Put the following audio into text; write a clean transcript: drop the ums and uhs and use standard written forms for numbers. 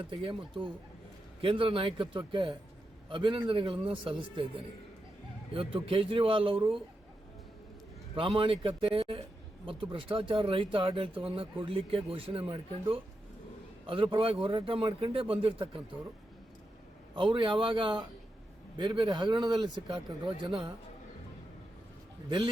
ಜನತೆಗೆ ಮತ್ತು ಕೇಂದ್ರ ನಾಯಕತ್ವಕ್ಕೆ ಅಭಿನಂದನೆಗಳನ್ನು ಸಲ್ಲಿಸ್ತಾ ಇದ್ದೇನೆ. ಇವತ್ತು ಕೇಜ್ರಿವಾಲ್ ಅವರು ಪ್ರಾಮಾಣಿಕತೆ ಮತ್ತು ಭ್ರಷ್ಟಾಚಾರ ರಹಿತ ಆಡಳಿತವನ್ನು ಕೊಡಲಿಕ್ಕೆ ಘೋಷಣೆ ಮಾಡ್ಕೊಂಡು, ಅದರ ಪರವಾಗಿ ಹೋರಾಟ ಮಾಡ್ಕೊಂಡೇ ಬಂದಿರತಕ್ಕಂಥವ್ರು. ಅವರು ಯಾವಾಗ ಬೇರೆ ಬೇರೆ ಹಗರಣದಲ್ಲಿ ಸಿಕ್ಕಾಕೊಂಡ್ರೋ, ಜನ ಡೆಲ್ಲಿ.